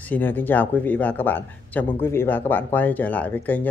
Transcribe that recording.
Xin kính chào quý vị và các bạn. Chào mừng quý vị và các bạn quay trở lại với kênh.